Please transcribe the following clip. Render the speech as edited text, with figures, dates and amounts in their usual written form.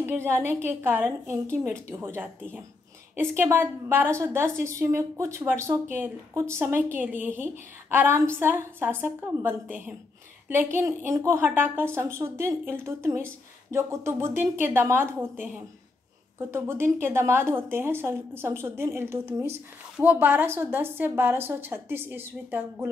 गिर जाने के कारण इनकी मृत्यु हो जाती है। इसके बाद 1210 ईस्वी में कुछ समय के लिए ही आराम शाह शासक बनते हैं, लेकिन इनको हटाकर शमसुद्दीन इल्तुतमिश, जो कुतुबुद्दीन के दामाद होते हैं, शमसुद्दीन इल्तुतमिश, वो 1210 से 1236 ईस्वी तक।